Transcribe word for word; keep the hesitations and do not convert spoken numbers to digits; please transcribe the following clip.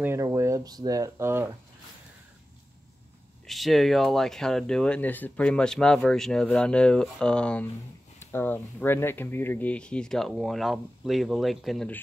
The interwebs that uh, show y'all like how to do it, and this is pretty much my version of it. I know um, um, Redneck Computer Geek, he's got one. I'll leave a link in the